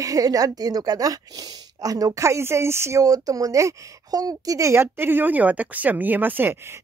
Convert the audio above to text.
なんていうのかな。改善しようともね、本気でやってるようには私は見えません。